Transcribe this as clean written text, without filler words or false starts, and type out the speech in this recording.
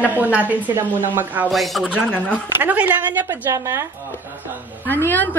Na po natin sila munang mag-away po dyan, ano? Ano kailangan niya, pajama? Oh, sando. Ano yun?